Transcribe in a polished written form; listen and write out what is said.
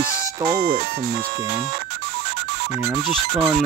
Stole it from this game. And I'm just throwing